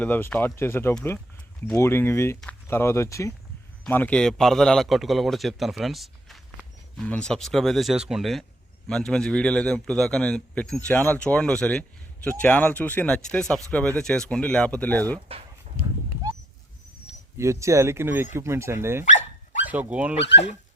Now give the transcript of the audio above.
లేదా స్టార్ట్ చేసేటప్పుడు బోర్డింగ్వి, తర్వాత వచ్చి మనకి పరదలు ఎలా కట్టుకోవాలో కూడా చెప్తాను ఫ్రెండ్స్. మనం సబ్స్క్రైబ్ అయితే చేసుకోండి. మంచి మంచి వీడియోలు అయితే ఇప్పుడు దాకా నేను పెట్టిన ఛానల్ చూడండి ఒకసారి. సో ఛానల్ చూసి నచ్చితే సబ్స్క్రైబ్ అయితే చేసుకోండి, లేకపోతే లేదు. ఇవి వచ్చి అలికినవి ఎక్విప్మెంట్స్ అండి. సో గోన్లు వచ్చి.